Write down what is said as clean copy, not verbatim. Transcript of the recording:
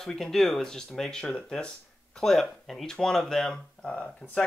We can do is just to make sure that this clip and each one of them consecutively.